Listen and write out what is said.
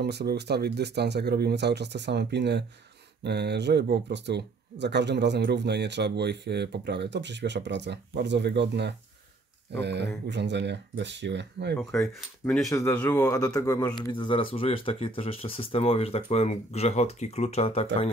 Możemy sobie ustawić dystans, jak robimy cały czas te same piny, żeby było po prostu za każdym razem równo i nie trzeba było ich poprawiać. To przyspiesza pracę. Bardzo wygodne urządzenie bez siły. No i Okej. Mnie się zdarzyło, a do tego masz, widzę, zaraz użyjesz takiej też jeszcze systemowej, że tak powiem, grzechotki, klucza, tak, fajnie.